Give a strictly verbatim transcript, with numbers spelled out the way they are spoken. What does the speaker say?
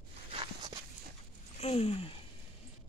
Mm.